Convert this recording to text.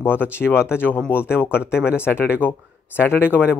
बहुत अच्छी बात है, जो हम बोलते हैं वो करते हैं। मैंने सैटरडे को मैंने।